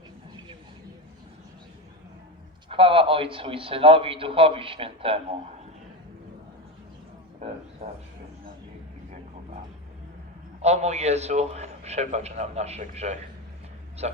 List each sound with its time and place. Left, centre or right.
2.6 s a man's voice: right
7.8 s a sound: right
10.6 s a man's voice: right